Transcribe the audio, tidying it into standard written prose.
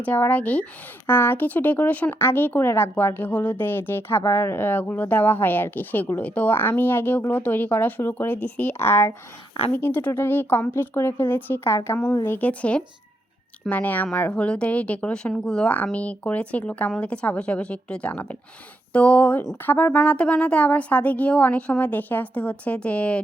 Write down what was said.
যাওয়ার আগেই কিছু ডেকোরেশন আগেই করে রাখবো আর কি, হলুদে যে খাবারগুলো দেওয়া হয় আর কি সেগুলোই। তো আমি আগে ওগুলো তৈরি করা শুরু করে দিছি। আর আমি কিন্তু টোটালি কমপ্লিট করে ফেলেছি। কার কেমন লেগেছে, মানে আমার হলুদের এই ডেকোরেশনগুলো আমি করেছি, এগুলো কেমন লেগেছে অবশ্যই অবশ্যই একটু জানাবেন। তো খাবার বানাতে বানাতে আবার ছাদে গিয়েও অনেক সময় দেখে আসতে হচ্ছে যে।